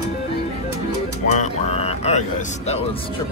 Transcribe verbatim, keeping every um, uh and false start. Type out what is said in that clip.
Wah, wah. All right, guys, that was triple.